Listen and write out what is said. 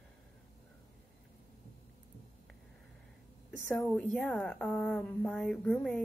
So yeah, my roommate